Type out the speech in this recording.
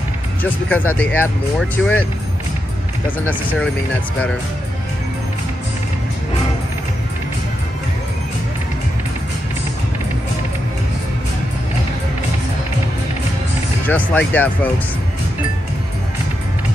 Just because that they add more to it doesn't necessarily mean that's better. Just like that, folks.